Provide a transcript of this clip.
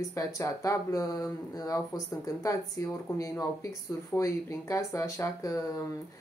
Pe acea tablă, au fost încântați, oricum ei nu au pixuri, foi prin casă, așa că.